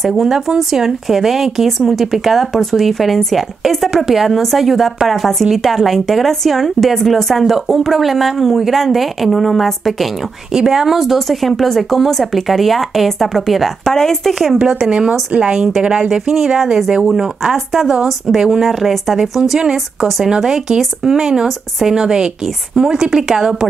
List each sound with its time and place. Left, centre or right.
0.0 s speech: centre
10.5 s speech: centre
14.6 s a woman's voice: centre